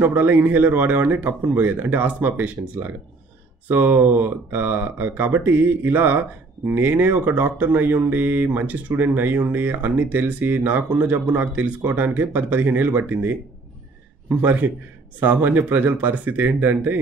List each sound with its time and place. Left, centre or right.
0.0 s speech: right